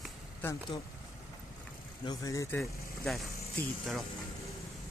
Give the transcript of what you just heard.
Tanto lo vedete dal titolo.